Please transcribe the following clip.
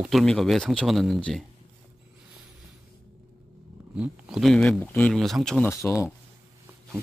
목덜미가 왜 상처가 났는지. 응? 고동이 왜 목덜미가 상처가 났어?